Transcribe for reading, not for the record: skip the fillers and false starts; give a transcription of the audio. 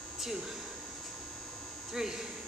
2, 3.